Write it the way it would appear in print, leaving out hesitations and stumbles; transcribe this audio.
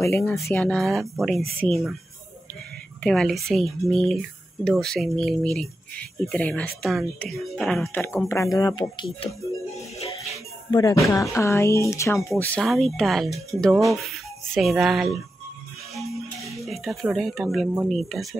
Huelen hacia nada por encima. Te vale 6.000, 12.000, miren. Y trae bastante para no estar comprando de a poquito. Por acá hay champú Savital, Dove, Sedal. Estas flores están bien bonitas.